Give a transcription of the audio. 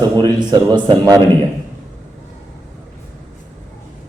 समोरील सर्व सन्माननीय.